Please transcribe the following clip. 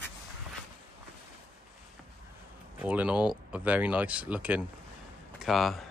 All in all, a very nice looking car.